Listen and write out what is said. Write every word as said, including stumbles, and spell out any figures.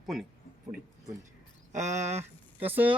पुणे. पुणे. पुणे. अं, तसं.